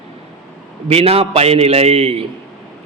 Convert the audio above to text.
வினா பயனிலை.